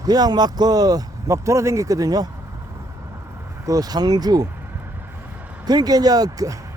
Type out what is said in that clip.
그냥 막 돌아다녔거든요. 그 상주. 그러니까 이제.